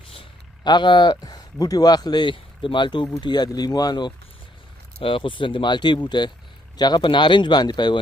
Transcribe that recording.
هغه بوټي واخلئ، د مالټو بوټي یا د لیموانو، خصوصا د مالټې بوټی چې هغه په نارنج باندې پیوند.